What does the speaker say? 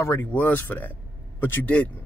Already was for that, but you didn't.